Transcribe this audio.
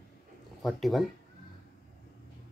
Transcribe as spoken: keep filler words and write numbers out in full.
Forty one.